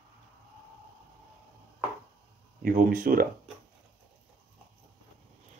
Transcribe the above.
E vou misturar.